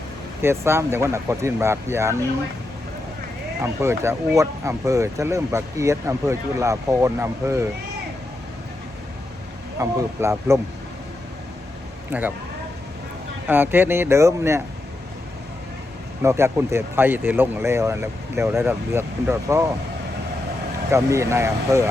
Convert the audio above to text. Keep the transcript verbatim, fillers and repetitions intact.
เขตสามจังหวัดนครศรีธรรมราชยาน อำเภอจะอวดอำเภอเฉลิมพระเกียรติอำเภอจุฬาภรณ์อำเภอ อำเภอปลาพลม นะครับ เขตนี้เดิมเนี่ย นอกจากคุณเทพไทยที่ลงแล้วแล้วแล้วได้รับเลือกเป็นรอ ก็มีนายอำเภอ